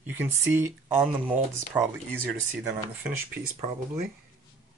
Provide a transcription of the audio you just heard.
You can see on the mold is probably easier to see than on the finished piece probably.